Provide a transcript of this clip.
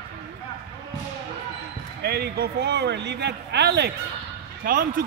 Eddie, go forward. Leave that. Alex, tell him to.